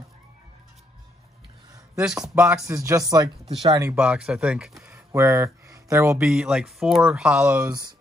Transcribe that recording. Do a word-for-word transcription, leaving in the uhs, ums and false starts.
This box is just like the shiny box, I think, where there will be like four holos.